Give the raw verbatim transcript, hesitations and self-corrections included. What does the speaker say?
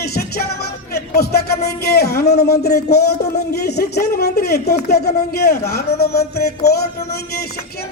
ಶಿಕ್ಷಣ ಮಂತ್ರಿ ಪುಸ್ತಕ ನುಂಗಿ. ಕಾನೂನು ಮಂತ್ರಿ ಕೋರ್ಟ್ ನುಂಗಿ, ಶಿಕ್ಷಣ ಮಂತ್ರಿ ಪುಸ್ತಕ ನುಂಗಿ. ಕಾನೂನು ಮಂತ್ರಿ ಕೋರ್ಟ್ ನುಂಗಿ, ಶಿಕ್ಷಣ.